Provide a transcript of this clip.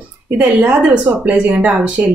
ഇതെല്ലാ ദിവസവും അപ്ലൈ ചെയ്യേണ്ട ആവശ്യമില്ല.